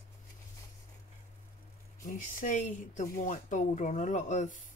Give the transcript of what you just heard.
You see the white border on a lot of